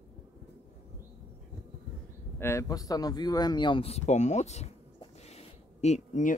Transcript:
Postanowiłem ją wspomóc i nie.